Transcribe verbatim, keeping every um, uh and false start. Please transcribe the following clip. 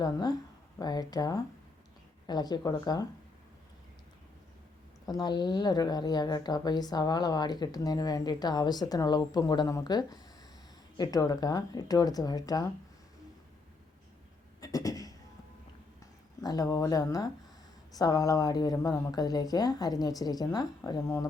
ഒന്ന് വഴറ്റാം, ഇളക്കി കൊടുക്കാം. അപ്പോൾ നല്ലൊരു കറിയാണ് കേട്ടോ. അപ്പോൾ ഈ സവാള വാടി കിട്ടുന്നതിന് വേണ്ടിയിട്ട് ആവശ്യത്തിനുള്ള ഉപ്പും കൂടെ നമുക്ക് ഇട്ട് കൊടുക്കാം. ഇട്ട് കൊടുത്ത് വഴറ്റാം. നല്ലപോലെ ഒന്ന് സവാള വാടി വരുമ്പോൾ നമുക്കതിലേക്ക് അരിഞ്ഞു വെച്ചിരിക്കുന്ന ഒരു മൂന്ന്.